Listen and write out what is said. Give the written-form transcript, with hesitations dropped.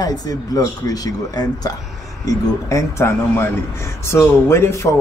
I say block reach, e go enter. E go enter normally. So waiting forward.